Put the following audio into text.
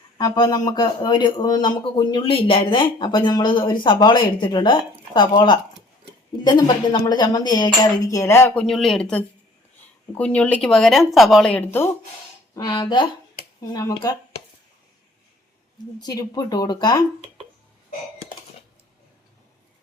അപ്പോൾ നമുക്ക് കുഞ്ഞുള്ളി ഇല്ലായിരുന്നേ. അപ്പോൾ നമ്മൾ ഒരു സബോള എടുത്തിട്ടുണ്ട്. സബോള ഇല്ലെന്നും പറഞ്ഞ് നമ്മൾ ചമ്മന്തി അരയ്ക്കാതിരിക്കുകയില്ല. കുഞ്ഞുള്ളി എടുത്ത്, കുഞ്ഞുള്ളിക്ക് പകരം സബോള എടുത്തു. അത് നമുക്ക് ഇച്ചിരി ഉപ്പിട്ട് കൊടുക്കാം.